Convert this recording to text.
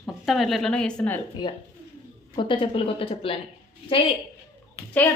మొత్తం ఎట్లెట్లనో చేస్తున్నారు ఇక. కొత్త చెప్పులు కొత్త చెప్పులు అని. చెయ్యి చెయ్యి.